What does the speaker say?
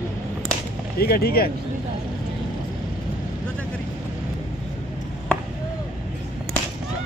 ठीक है ठीक है।